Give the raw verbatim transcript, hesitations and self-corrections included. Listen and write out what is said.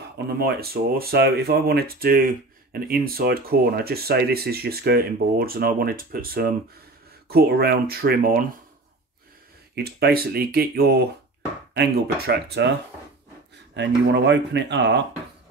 On the mitre saw. So if I wanted to do an inside corner, just say this is your skirting boards and I wanted to put some quarter round trim on, you'd basically get your angle protractor and you want to open it up.